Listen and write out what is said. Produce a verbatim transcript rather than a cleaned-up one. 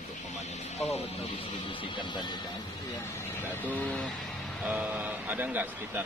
Untuk pemanenan atau Oh, betul. Mendistribusikan tadi kan. Iya. Nah, itu eh, ada nggak sekitar